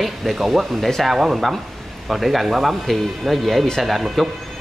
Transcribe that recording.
Đời cũ á, mình để xa quá mình bấm, còn để gần quá bấm thì nó dễ bị sai lệch một chút.